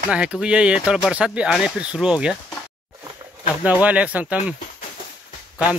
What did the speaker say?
ना है, क्योंकि ये थोड़ा बरसात भी आने फिर शुरू हो गया। अपना वाइल्ड संगतम काम।